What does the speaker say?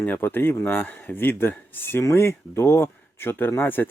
Потрібно від 7 до 14.